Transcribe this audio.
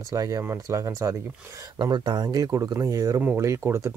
മനസ്സിലാക്കാൻ സാധിക്കും. നമ്മൾ ടാങ്കിൽ കൊടുക്കുന്ന എയർ മുകളിൽ കൊടുത്തിട്ടുണ്ട്.